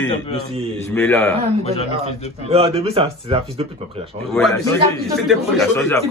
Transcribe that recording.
Je mets là. Moi, j'ai un fils de pute. Au début, c'est un fils de pute, mais après, il a changé. Ouais, il a changé. C'était pour les Il a changé.